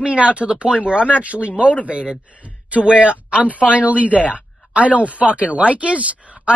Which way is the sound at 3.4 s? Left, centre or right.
Left.